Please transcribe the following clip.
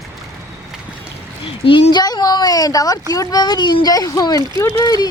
Enjoy moment, আমার cute বেবির enjoy moment, cute বেবির।